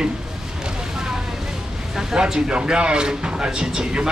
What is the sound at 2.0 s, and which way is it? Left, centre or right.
Speech, centre.